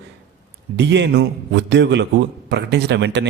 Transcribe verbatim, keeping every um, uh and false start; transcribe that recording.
డిఏను ఉద్యోగులకు ప్రకటించిన వెంటనే.